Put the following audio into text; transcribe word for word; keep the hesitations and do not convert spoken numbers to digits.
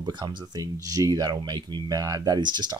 Becomes a thing, gee, that'll make me mad. That is just a